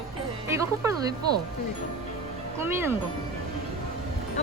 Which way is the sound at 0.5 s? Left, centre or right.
Centre.